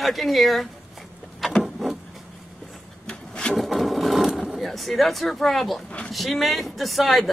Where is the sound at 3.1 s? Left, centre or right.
Centre.